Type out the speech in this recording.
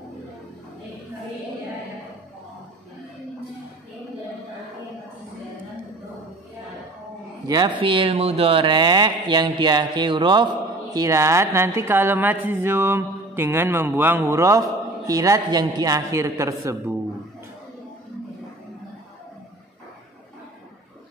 Ya, fi'il mudhari yang diakhiri huruf ilat, nanti kalau majzum dengan membuang huruf ilat yang di akhir tersebut.